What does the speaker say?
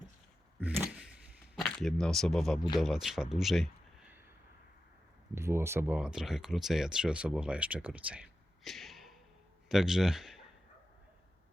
Jednoosobowa budowa trwa dłużej, dwuosobowa trochę krócej, a trzyosobowa jeszcze krócej. Także.